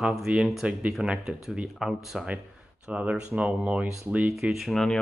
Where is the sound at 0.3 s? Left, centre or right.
Centre.